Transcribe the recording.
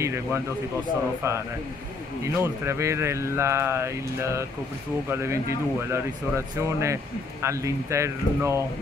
Quando si possono fare. Inoltre avere il coprifuoco alle 22, la ristorazione all'interno.